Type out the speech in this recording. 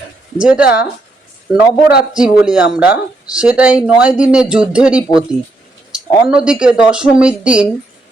যেটা নবরাত্রি বলি আমরা, সেটাই 9 দিনের যুদ্ধেরই প্রতীক। অন্যদিকে দশমীর দিন।